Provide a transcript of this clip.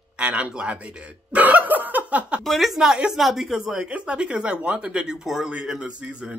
And I'm glad they did. But it's not because I want them to do poorly in the season.